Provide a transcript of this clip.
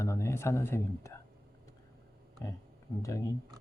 원에 사는 셈입니다. 네, 굉장히.